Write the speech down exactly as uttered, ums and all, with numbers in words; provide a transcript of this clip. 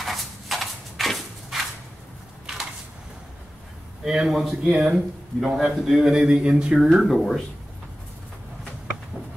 And once again, you don't have to do any of the interior doors.